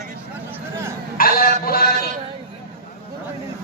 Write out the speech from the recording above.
আল্লাহ রাব্বুল আলামিন।